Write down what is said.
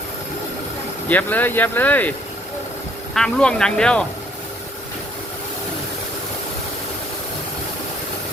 เหยียบเลยเหยียบเลย ห้ามล่วงอย่างเดียว